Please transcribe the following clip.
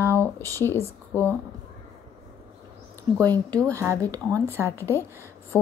Now she is going to have it on Saturday.